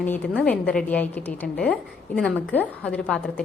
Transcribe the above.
ഇരുന്ന് വെന്ത് റെഡിയായി കിട്ടിയിട്ടുണ്ട്. ഇനി നമുക്ക് അതൊരു പാത്രത്തിൽ